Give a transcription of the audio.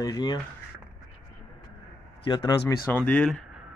Aqui a transmissão dele.